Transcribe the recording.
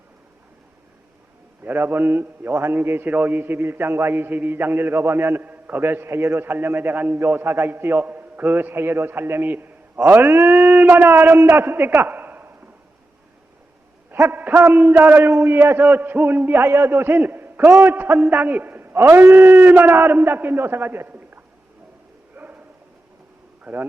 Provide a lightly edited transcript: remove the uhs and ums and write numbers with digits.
여러분, 요한계시록 21장과 22장 읽어보면 거기에 새 예루살렘에 대한 묘사가 있지요. 그 새 예루살렘이 얼마나 아름답습니까? 택함자를 위해서 준비하여 두신 그 천당이 얼마나 아름답게 묘사가 되었습니까? 그런.